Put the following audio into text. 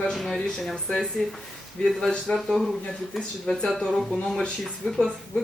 Затвердженої рішенням сесії від 24 грудня 2020 року номер 6.